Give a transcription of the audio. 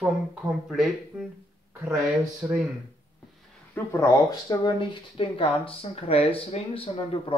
Vom kompletten Kreisring. Du brauchst aber nicht den ganzen Kreisring, sondern du brauchst